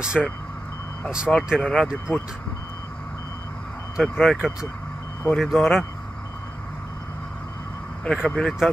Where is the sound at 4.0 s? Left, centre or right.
Centre.